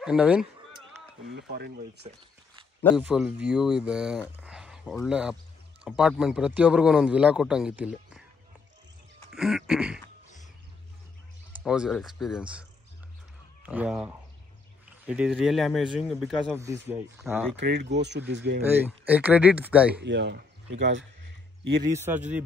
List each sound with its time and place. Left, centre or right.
0.0 s a sound: centre
1.3 s speech: right
2.8 s speech: centre
9.3 s throat clearing: centre
11.6 s speech: centre
13.7 s speech: centre
17.6 s speech: right
18.7 s speech: centre
20.0 s speech: right
21.8 s speech: centre